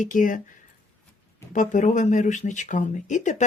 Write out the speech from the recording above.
Тільки паперовими рушничками. І тепер